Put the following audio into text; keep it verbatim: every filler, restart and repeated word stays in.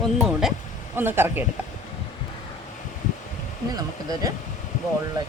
ഒന്നുകൂടെ ഒന്ന് കറക്കിയെടുക്കാം. ഇനി നമുക്കിതൊരു ബോളിലേക്ക്.